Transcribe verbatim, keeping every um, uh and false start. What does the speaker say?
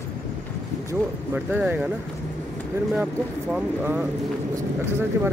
जो बढ़ता जाएगा ना, फिर मैं आपको फॉर्म एक्सरसाइज के बारे।